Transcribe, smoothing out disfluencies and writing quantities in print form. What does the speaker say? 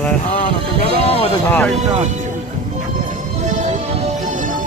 A, no to wiadomo, to dzisiaj tak.